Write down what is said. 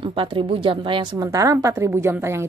4000 jam tayang. Sementara 4000 jam tayang.